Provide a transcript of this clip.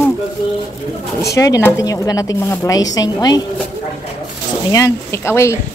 So, i-share din natin yung iba nating mga blessing. Oy. So, ayan, take away.